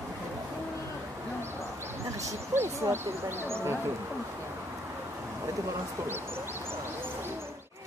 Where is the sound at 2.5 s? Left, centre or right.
Right.